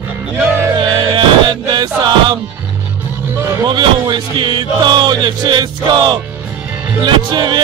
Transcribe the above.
Nie będę sam. Mówią, whisky to nie wszystko, lecz.